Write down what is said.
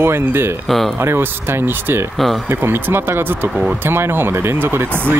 公園で、あれを主体にして、でこう三つ股がずっとこう手前の方まで連続で続い